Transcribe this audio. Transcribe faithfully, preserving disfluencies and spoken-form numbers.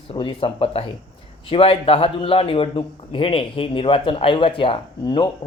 रोजी संपत आहे. शिवाय दहा जूनला निवडणूक घेणे हे निर्वाचन आयोगाच्या नो.